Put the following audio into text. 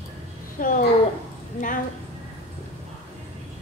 So now.